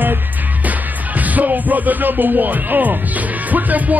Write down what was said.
Soul brother number one. Put that one.